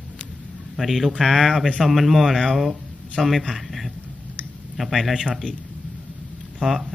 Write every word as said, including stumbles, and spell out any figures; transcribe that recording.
พอดีลูกค้าเอาไปซ่อมมันหม้อแล้วซ่อมไม่ผ่านนะครับ เอาไปแล้วช็อตอีก เพราะ